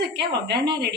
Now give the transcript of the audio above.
ಅದಕ್ಕೆ ಒಗ್ಗರಣೆ ರೆಡಿ.